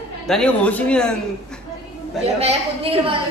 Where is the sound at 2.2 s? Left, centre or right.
Centre.